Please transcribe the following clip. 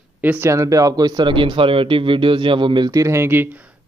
इस चैनल पे आपको इस तरह की इंफॉर्मेटिव वीडियोज़ जो हैं वो मिलती रहेंगी।